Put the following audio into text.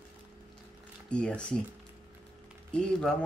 Y así. Y vamos.